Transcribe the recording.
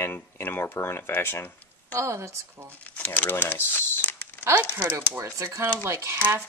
In a more permanent fashion. Oh, that's cool. Yeah, really nice. I like protoboards. They're kind of like half